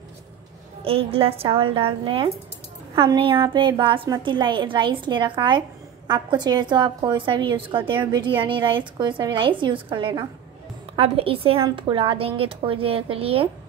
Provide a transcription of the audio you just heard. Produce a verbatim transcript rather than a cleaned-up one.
एक गिलास चावल डाल रहे हैं। हमने यहाँ पे बासमती राइस ले रखा है, आपको चाहिए तो आप कोई सा भी यूज़ करते हैं, बिरयानी राइस, कोई सा भी राइस यूज़ कर लेना। अब इसे हम फुला देंगे थोड़ी देर के लिए।